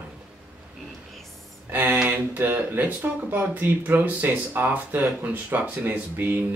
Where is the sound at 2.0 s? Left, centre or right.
Right.